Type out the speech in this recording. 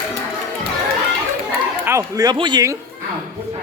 เอาเหลือผู้หญิง อ้าวผู้ชาย